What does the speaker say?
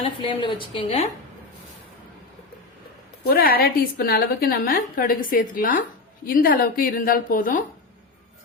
ஃப்ளேம்ல வச்சுக்கோங்க. ஒரு அரை டீஸ்பூன் அளவுக்கு நம்ம கடுகு சேர்த்துக்கலாம். இந்த அளவுக்கு இருந்தால் போதும்.